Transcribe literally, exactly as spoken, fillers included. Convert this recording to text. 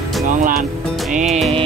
Ngon lành.